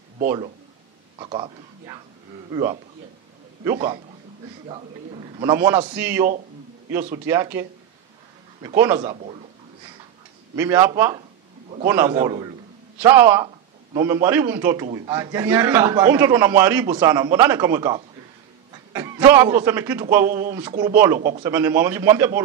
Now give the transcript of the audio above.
Bolo ako hapa, huyu hapa, yuko hapa, mnamuona CEO, hiyo suti yake, mikono za Bolo, mimi hapa kona Bolo chawa, na umemharibu mtoto huyu. Hajaniharibu bwana. Huyu mtoto unamharibu sana. Mbona nani kamweka hapa? Njoo hapo useme kitu kwa umshukuru Bolo kwa kusema ni mwambie Bolo.